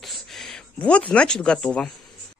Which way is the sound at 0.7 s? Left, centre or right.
Left.